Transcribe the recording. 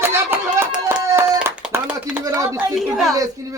না না, কি নিবে না? বিস্কিট, লেস কি নিবে?